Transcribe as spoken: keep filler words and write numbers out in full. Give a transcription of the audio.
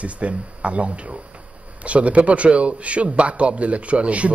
System along the road. So the paper trail should back up the electronic should.